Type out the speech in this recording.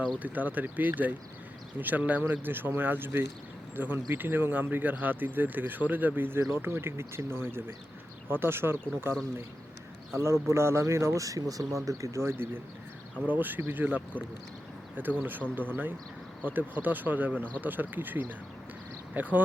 অতি তাড়াতাড়ি পেয়ে যাই। ইনশাল্লাহ এমন একদিন সময় আসবে যখন ব্রিটেন এবং আমেরিকার হাত ইসরায়েল থেকে সরে যাবে, ইসরায়েল অটোমেটিক নিশ্চিহ্ন হয়ে যাবে। হতাশ হওয়ার কোনো কারণ নেই। আল্লাহ রব্বুল আলামিন অবশ্যই মুসলমানদেরকে জয় দিবেন, আমরা অবশ্যই বিজয় লাভ করব, এতে কোনো সন্দেহ নাই। অতএব হতাশ হওয়া যাবে না, হতাশার কিছুই না। এখন।